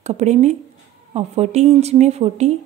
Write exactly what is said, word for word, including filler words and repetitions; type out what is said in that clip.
कपड़े में और फोर्टी इंच में फोर्टी।